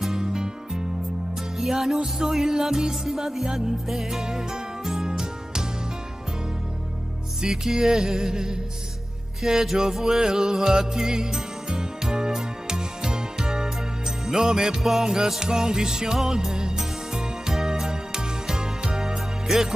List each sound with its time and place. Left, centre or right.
0.0 s music: centre
7.4 s music: centre
14.8 s music: centre